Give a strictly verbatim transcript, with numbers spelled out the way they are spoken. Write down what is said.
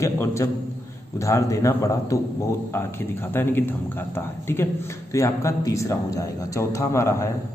है, और जब उधार देना पड़ा तो बहुत आंखें दिखाता है, यानी कि धमकाता है। ठीक है, तो ये आपका तीसरा हो जाएगा। चौथा हमारा है।